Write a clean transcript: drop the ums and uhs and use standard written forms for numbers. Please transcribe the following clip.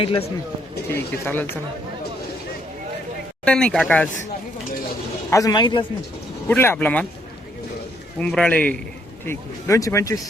मागितलंच नाही. ठीक आहे, चालेल, चला. नाही काका, आज अजून मागितलंच नाही. कुठला आहे आपला माल? उमराळे. ठीक आहे, 225.